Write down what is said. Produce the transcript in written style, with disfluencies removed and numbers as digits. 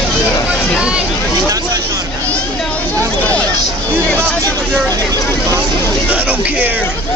I don't care.